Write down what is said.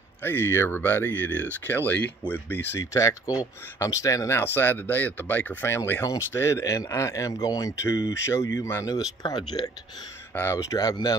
Hey everybody, it is Kelly with BC Tactical. I'm standing outside today at the Baker Family Homestead, and I am going to show you my newest project. I was driving down